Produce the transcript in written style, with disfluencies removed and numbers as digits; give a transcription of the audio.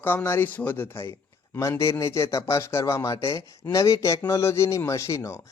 ચોંકાવનારી શોધ થઈ. મંદિર નીચે તપાસ કરવા માટે નવી ટેકનોલોજીની મશીનો.